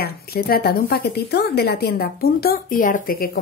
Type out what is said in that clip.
Se trata de un paquetito de la tienda Punto y Arte, que